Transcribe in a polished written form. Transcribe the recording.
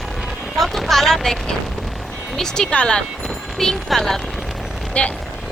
কত কালার দেখেন, মিষ্টি colour, pink colour.